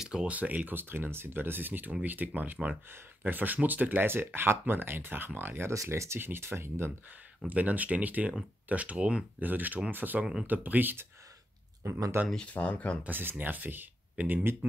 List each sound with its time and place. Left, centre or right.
0.0 s a sound: centre
0.3 s speech: right
5.7 s speech: right
6.2 s speech: right
7.4 s speech: right
9.4 s speech: right
11.8 s speech: right
12.5 s speech: left
13.0 s speech: right